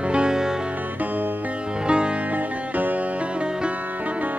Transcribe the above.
(no speech)